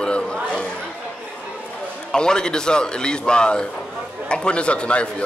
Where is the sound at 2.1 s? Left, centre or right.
Centre.